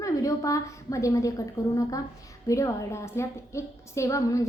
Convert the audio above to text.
Video पहा, मध्ये मध्ये कट करू नका. व्हिडिओ आवडला असल्यास एक सेवा म्हणून.